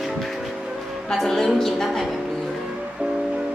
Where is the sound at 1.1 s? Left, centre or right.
Centre.